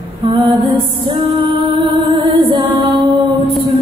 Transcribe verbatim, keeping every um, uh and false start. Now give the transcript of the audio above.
Are the stars out?